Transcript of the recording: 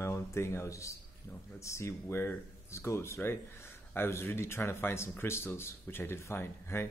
My own thing. I was just, let's see where this goes, right? I was really trying to find some crystals, which I did find, right?